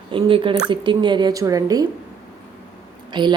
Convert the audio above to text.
ఇంక ఇక్కడ sitting area చూడండి. ఇలా.